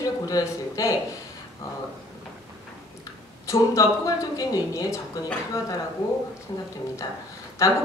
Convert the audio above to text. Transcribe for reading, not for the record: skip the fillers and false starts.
고려했을 때 좀 더 포괄적인 의미의 접근이 필요하다라고 생각됩니다. 남북